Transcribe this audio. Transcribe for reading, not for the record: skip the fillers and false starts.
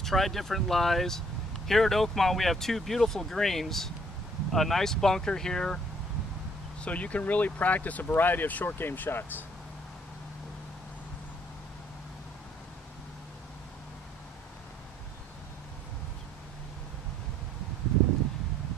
Try different lies. Here at Oakmont, we have two beautiful greens, a nice bunker here, so you can really practice a variety of short game shots.